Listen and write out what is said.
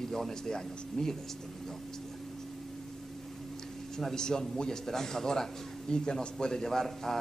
Millones de años, miles de millones de años. Es una visión muy esperanzadora y que nos puede llevar a